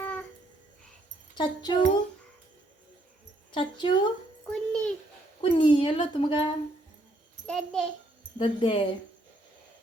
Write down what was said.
ಚಚ್ಚು ಚಚ್ಚು. ಕುನ್ನಿ. ಕುನ್ನಿ ಎಲ್ಲೊತ್ತು ಮಗ? ದದ್ದೆ. ದದ್ದೆ.